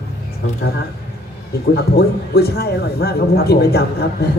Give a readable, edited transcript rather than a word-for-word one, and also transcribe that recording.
ขอบคุณครับ กินกุ้ย ครับโอ้ยกุ้ยช่ายอร่อยมากครับผมกินประจำครับ